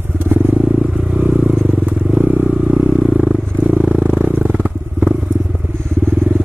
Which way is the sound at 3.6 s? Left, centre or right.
Right.